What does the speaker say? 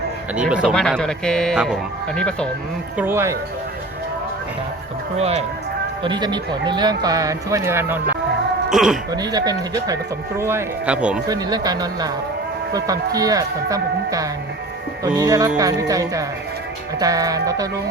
อันนี้ผสม ว่านหางจระเข้ ครับผม อันนี้ผสมกล้วยนะครับผสมกล้วย ตัวนี้จะมีผลในเรื่องการช่วยในการนอนหลับ ตัวนี้จะเป็นเห็ดเลือดไผ่ผสมกล้วย ครับผม ช่วยในเรื่องการนอนหลับลดความเครียดเสริมสร้างภูมิคุ้มกัน ตัวนี้ได้รับการวิจัยจากอาจารย์ดรรุ่ง